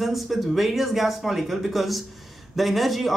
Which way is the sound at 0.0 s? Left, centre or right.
Centre.